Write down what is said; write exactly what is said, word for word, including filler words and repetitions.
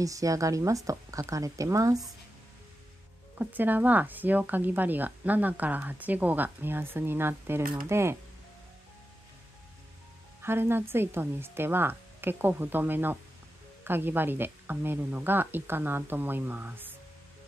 仕上がりますと書かれてます。こちらは使用かぎ針がななからはち号が目安になってるので、春夏糸にしては結構太めのかぎ針で編めるのがいいかなと思います。